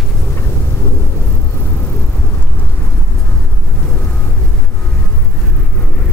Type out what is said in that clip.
(no speech)